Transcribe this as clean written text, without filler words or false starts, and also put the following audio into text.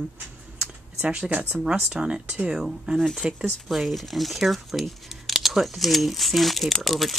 It's actually got some rust on it too. I'm going to take this blade and carefully put the sandpaper over